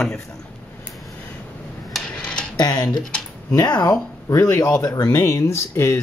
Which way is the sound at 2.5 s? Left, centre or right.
Left.